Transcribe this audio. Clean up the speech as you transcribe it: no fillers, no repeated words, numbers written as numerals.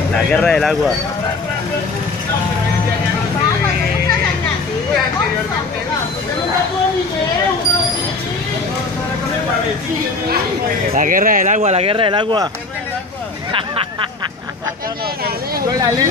La guerra del agua. La guerra del agua, la guerra del agua.